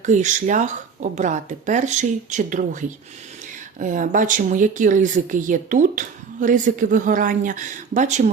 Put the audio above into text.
Який шлях обрати, перший чи другий. Бачимо, які ризики є тут, ризики вигорання. Бачимо,